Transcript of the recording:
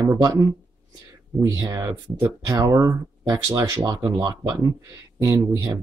Button, we have the power backslash lock unlock button, and we have